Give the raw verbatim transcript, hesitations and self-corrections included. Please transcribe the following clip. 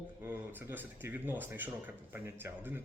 Це досить таки відносне і широке поняття. Один.